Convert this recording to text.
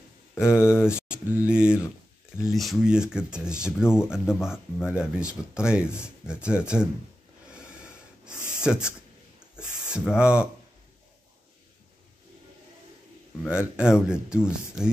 اللي شوية كنتعجب له ان ما لاعبينش بال 13 بتاتا. 6 7 مع ال un ولا ال 12.